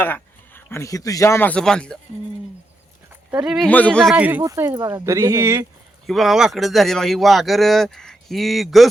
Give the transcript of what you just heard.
बघा, आणि ही तू जाम असं बांधलं. तरी बी ही जरा ही मजबूत केली. होतंयच बघा. तरी ही ही बघा वाकडच झाली बघा ही वागर ही.